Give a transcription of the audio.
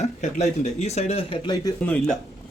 ഹെഡ്ലൈറ്റിന്റെ ഈ side headlight ഒന്നും ഇല്ല.